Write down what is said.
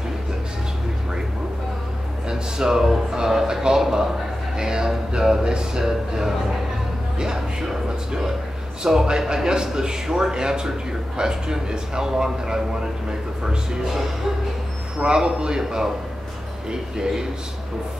Do this. This would be a great movie. And so I called them up, and they said, yeah, sure, let's do it. So I guess the short answer to your question is, how long had I wanted to make the first season? Probably about 8 days before.